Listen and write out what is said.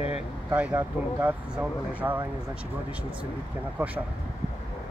Taj datum dat za obeležavanje, znači, godišnjice bitke na Košarama.